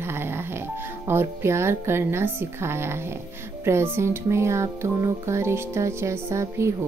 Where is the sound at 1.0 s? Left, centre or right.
Right.